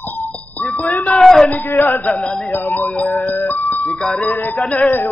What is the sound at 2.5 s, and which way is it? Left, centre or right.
Music, left.